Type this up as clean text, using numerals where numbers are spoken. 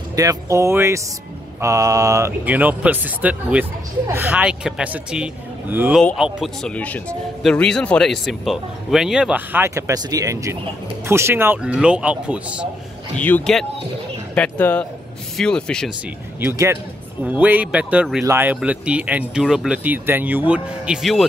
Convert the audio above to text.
They have always persisted with high capacity, low output solutions. The reason for that is simple. When you have a high capacity engine pushing out low outputs, you get better fuel efficiency, you get way better reliability and durability than you would if you were